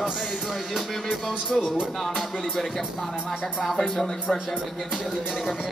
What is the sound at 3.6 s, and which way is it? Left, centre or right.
Speech, centre.